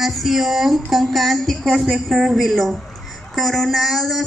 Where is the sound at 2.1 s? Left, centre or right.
Centre.